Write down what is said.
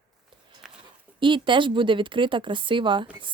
І теж буде відкрита красива.